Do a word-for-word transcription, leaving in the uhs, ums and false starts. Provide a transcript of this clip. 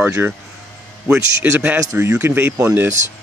Charger, which is a pass-through. You can vape on this.